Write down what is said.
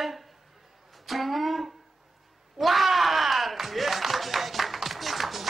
2, 1.